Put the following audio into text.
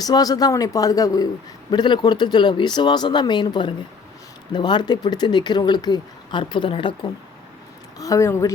விசுவாசம் தான் உன்னை பாதுகாப்பு விடுதலை கொடுத்து சொல்ல, விசுவாசம் தான் மெயின் பாருங்கள். இந்த வார்த்தை பிடித்து நிற்கிறவங்களுக்கு அற்புதம் நடக்கும். ஆவே உங்கள் வீட்டில்.